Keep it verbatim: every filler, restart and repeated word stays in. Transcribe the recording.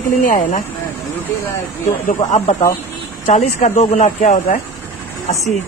के लिए नहीं आए ना? तो देखो आप बताओ, चालीस का दो गुना क्या होता है? अस्सी।